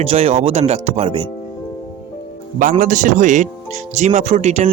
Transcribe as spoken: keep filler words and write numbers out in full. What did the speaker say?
জয়ে অবদান রাখতে পারবেন। বাংলাদেশের হয়ে জিম আফ্রো টি।